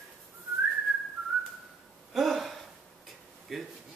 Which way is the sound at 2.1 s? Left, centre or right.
Centre.